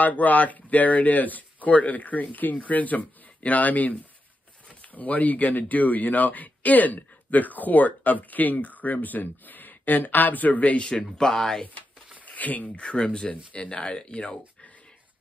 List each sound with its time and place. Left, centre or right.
0.0 s speech: left
4.9 s speech: left
10.8 s speech: left
12.3 s a sound: left
12.6 s speech: left